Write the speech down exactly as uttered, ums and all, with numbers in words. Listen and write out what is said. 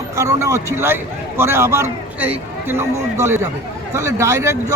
কারণে অছিলাই পরে আবার এই তৃণমূল দলে যাবে। তাহলে ডাইরেক্ট।